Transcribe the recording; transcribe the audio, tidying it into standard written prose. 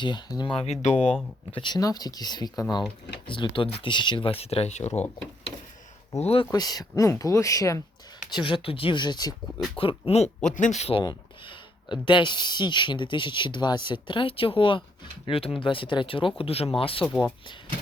Знімав відео, починав тільки свій канал з лютого 2023 року. Було якось, ну, було ще, чи вже тоді вже ці, ну, одним словом, десь в січні 2023, лютому 2023 року дуже масово.